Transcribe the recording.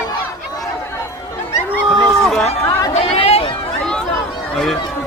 잘 먹었습니다. 아, 네. 아, 예.